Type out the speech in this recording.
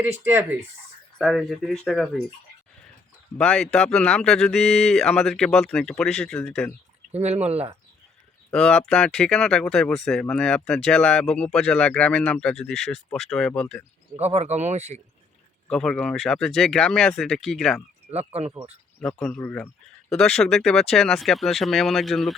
30 টাকা পিস। 4 ইঞ্চি 30 টাকা পিস। ভাই, তো আপনার নামটা যদি আমাদেরকে বলতেন, একটু পরিচিত দিতেন। হিমেল মোল্লা। তো আপনার ঠিকানাটা কোথায় পড়ছে, মানে আপনার জেলা এবং উপজেলা, গ্রামের নামটা যদি সুস্পষ্টভাবে বলতেন। গফরগাঁও ময়মনসিংহ। গফরগাঁও। আপনি যে গ্রামে আছেন এটা কি গ্রাম? লক্ষণপুর। লক্ষণপুর গ্রাম। তো দর্শক দেখতে পাচ্ছেন, আজকে আপনাদের সামনে এমন একজন লোক।